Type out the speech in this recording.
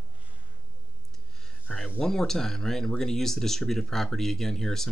All right, one more time, right? And we're going to use the distributive property again here. So